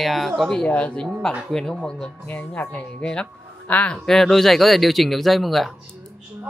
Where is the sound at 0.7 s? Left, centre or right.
Centre.